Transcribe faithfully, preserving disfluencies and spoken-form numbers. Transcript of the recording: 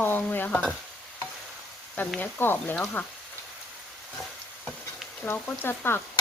องเลยอะค่ะ แบบนี้กรอบแล้วค่ะ เราก็จะตัก